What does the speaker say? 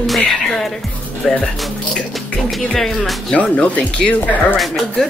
Much better. Better. Good. Thank you very much. No, no, thank you. All right, good.